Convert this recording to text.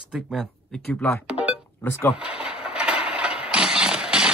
Stickman, Equip Life. Let's go.